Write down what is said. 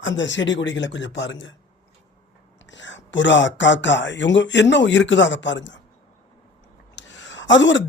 அந்த செடி கொடிகளை கொஞ்சம் பாருங்கள். புறா, காக்கா, இவங்க என்ன இருக்குதோ அதை பாருங்கள். அது ஒரு.